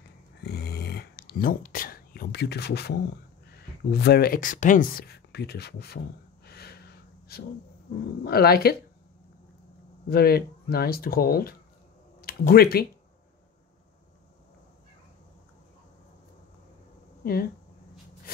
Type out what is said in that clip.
Note your beautiful phone, your very expensive, beautiful phone. So I like it. Very nice to hold, grippy. Yeah.